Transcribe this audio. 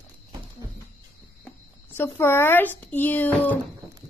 So first you